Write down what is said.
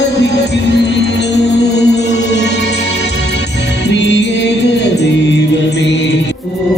ത്രിയേക ദൈവമേ.